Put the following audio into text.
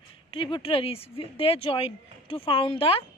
Tributaries, they join to found the